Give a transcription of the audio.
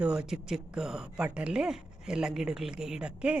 ಚಿಕ್ಕ ಚಿಕ್ಕ ಪಾಟಲ್ಲಿ ಎಲ್ಲ ಗಿಡಗಳಿಗೆ ಇಡೋಕ್ಕೆ.